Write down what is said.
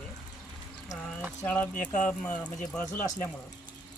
शाळा एका म्हणजे बाजूला असल्यामुळं.